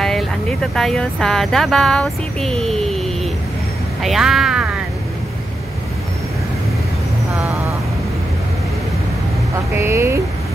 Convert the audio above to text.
Andito tayo sa Davao City. Ayan. Okay.